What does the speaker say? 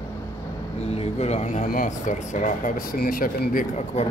اللي يقولوا عنها ماستر صراحة، بس اني شايف ان ذيك أكبر.